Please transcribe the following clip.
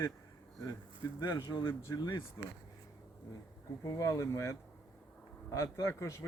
Піддержували бджільництво, купували мед, а також.